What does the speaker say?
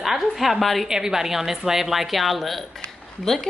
I just have everybody on this wave. Like, y'all look. Look.